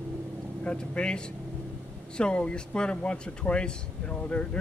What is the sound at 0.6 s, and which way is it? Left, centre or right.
Speech, centre.